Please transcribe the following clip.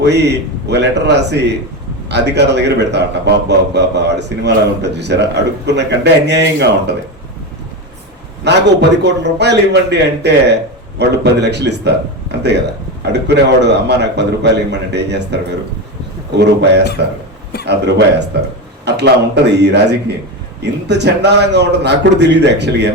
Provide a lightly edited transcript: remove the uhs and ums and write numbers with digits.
పోయి ఒక లెటర్ రాసి అధికారుల దగ్గర పెడతా అంట. బాబా బాబా వాడు సినిమాలో ఉంటుంది చూసారా, అడుక్కున్న కంటే అన్యాయంగా ఉంటుంది. నాకు 10 కోట్ల రూపాయలు ఇవ్వండి అంటే వాళ్ళు 10 లక్షలు ఇస్తారు అంతే కదా. అడుక్కునేవాడు అమ్మ నాకు 10 రూపాయలు ఇవ్వమని అంటే ఏం చేస్తారు మీరు? 1 రూపాయి వేస్తారు, అర్ధ రూపాయి వేస్తారు. అట్లా ఉంటుంది ఈ రాజకీయం. ఇంత చండాలంగా ఉంటుంది నాకు కూడా తెలియదు యాక్చువల్గా.